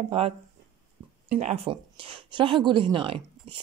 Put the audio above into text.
بعد العفو، إيش راح أقول هنا؟